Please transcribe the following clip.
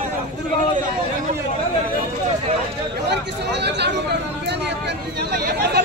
ఎవరికి ఇష్టం.